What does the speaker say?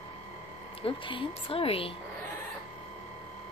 Okay, I'm sorry.